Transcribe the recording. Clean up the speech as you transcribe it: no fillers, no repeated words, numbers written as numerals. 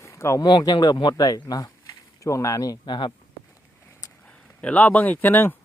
9 โมงยังเริ่มหดได้นะ ช่วงหน้านี้นะครับ เดี๋ยวรอเบิ่งอีกทีนึง